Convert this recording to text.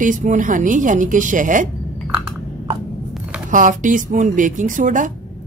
Teaspoon Honey यानी कि शहद, half teaspoon baking soda.